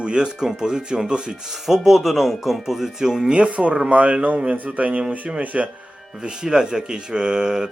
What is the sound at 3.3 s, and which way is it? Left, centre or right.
Speech, right.